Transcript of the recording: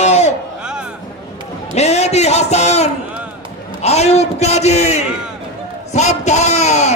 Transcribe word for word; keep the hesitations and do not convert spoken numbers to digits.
মেহেদি হাসান, আয়ুব গাজী, সাবধান।